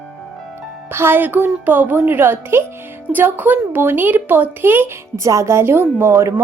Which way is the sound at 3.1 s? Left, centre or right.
Right.